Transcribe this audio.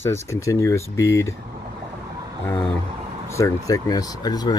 It says continuous bead, certain thickness. I just went